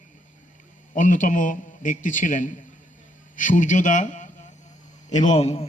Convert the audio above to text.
অন্যতম ব্যক্তি ছিলেন সূর্যদা এবং।